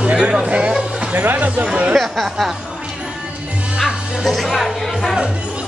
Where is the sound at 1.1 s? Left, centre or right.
Right.